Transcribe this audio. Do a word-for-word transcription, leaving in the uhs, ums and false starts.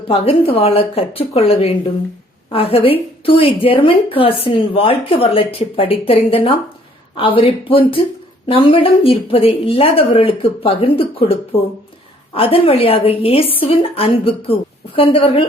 பகிர்ந்து வாழ கற்றுக்கொள்ள வேண்டும். ஆகவே தூய ஜெர்மன் காசனின் வாழ்க்கை வரலாற்றை படித்தறிந்த நாம் அவரை போன்று நம்மிடம் இருப்பதை இல்லாதவர்களுக்கு பகிர்ந்து கொடுப்போம். அதன் வழியாக இயேசுவின் அன்புக்கு உகந்தவர்கள்.